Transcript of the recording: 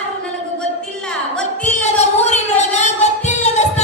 ನನಗ ಗೊತ್ತಿಲ್ಲ. ಗೊತ್ತಿಲ್ಲದ ಊರಿನೊಳಗ, ಗೊತ್ತಿಲ್ಲದ.